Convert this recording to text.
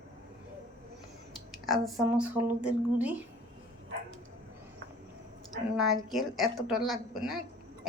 আধা চামচ হলুদের গুঁড়ি, নারকেল এতটা লাগবে না।